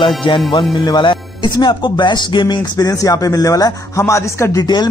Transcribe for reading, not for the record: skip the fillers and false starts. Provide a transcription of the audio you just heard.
Gen 1 मिलने वाला है। इसमें आपको best gaming experience यहाँ पे मिलने वाला है। हम आज इसका डिटेल।